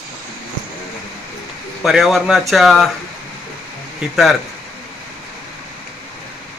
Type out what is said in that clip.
पर्यावरणाच्या हितार्थ.